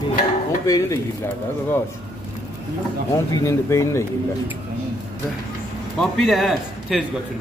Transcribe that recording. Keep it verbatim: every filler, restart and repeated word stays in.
Onun beynini də yeyirlər də, qardaş. Onun beynini də, beynini də yeyirlər. Bax, biraz tez götürün.